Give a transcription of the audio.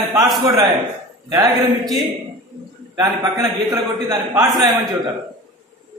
Parts కూడా రాయాలి. Diagram ఇచ్చి దాని పక్కన గీతలు కొట్టి దాని పార్ట్స్ రాయమని చెబుతారు.